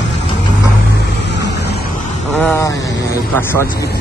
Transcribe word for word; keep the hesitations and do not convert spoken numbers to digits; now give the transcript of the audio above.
Ai, ai, o caixote que